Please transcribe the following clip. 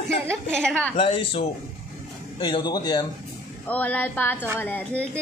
Le pera. La ei su. Ei lo tu ka tiam. O Lalpa chaw le thil.